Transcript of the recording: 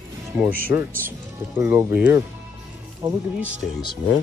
More shirts. I put it over here. Oh, look at these things, man.